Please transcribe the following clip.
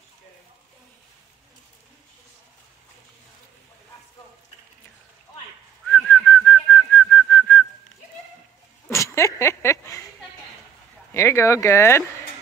Here you go, good.